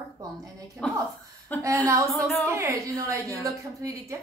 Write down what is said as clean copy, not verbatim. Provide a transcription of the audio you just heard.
Bone and it came off. And I was so scared, you know, like you look completely different.